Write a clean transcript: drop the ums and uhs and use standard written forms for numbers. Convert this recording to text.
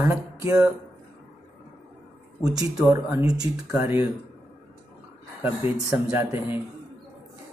चाणक्य उचित और अनुचित कार्य का भेद समझाते हैं।